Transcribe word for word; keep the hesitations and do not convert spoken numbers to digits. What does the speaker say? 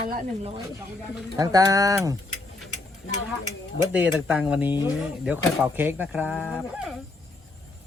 ละหนึ่งร้อย ต่างๆ birthday ต่างๆ วันนี้ เดี๋ยวค่อยเป่าเค้กนะครับ